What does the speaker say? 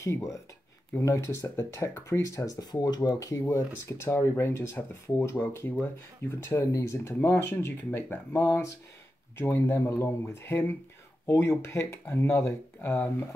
Keyword. You'll notice that the Tech Priest has the Forge World keyword, the Skitarii Rangers have the Forge World keyword. You can turn these into Martians, you can make that Mars, join them along with him, or you'll pick another